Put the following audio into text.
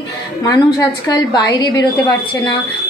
মানুষ আজকাল বাইরে বেরোতে পারছে না।